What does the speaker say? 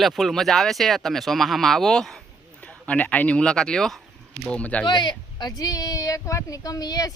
એટલે ફૂલ મજા આવે છે. તમે ચોમાસામાં આવો અને અહીંની મુલાકાત લ્યો, બહુ મજા આવી જાય. હજી એક વાતની કમી એ.